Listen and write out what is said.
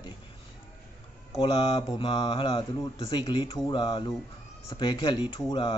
ကောလာပေါ်မှာဟာလာသူတို့တစိတ်ကလေးထိုးတာလို့စပယ်ခက်လေးထိုးတာ။